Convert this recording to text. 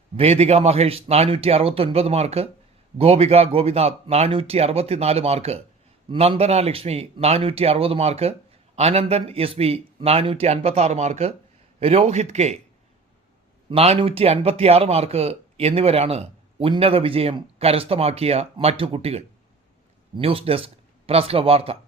വേദിക Mahesh 469 mark, Gopika Gopinath 464 mark, Nandana Lakshmi 460 mark, Ananthan SP 456 mark, Rohit K 456 mark എന്നിവരാണ് ഉന്നത വിജയം കരസ്ഥമാക്കിയ മറ്റു കുട്ടികൾ. News desk, press club വാർത്ത.